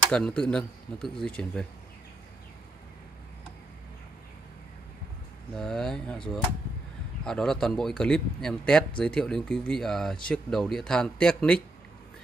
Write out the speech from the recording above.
Cần nó tự nâng, nó tự di chuyển về. Đấy, hạ xuống. Đó là toàn bộ cái clip em test giới thiệu đến quý vị chiếc đầu đĩa than Technics.